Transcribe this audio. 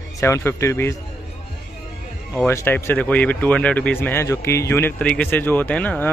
750 rupees. और इस type से देखो ये भी 200 रुपीज़ में है, जो कि यूनिक तरीके से जो होते हैं ना।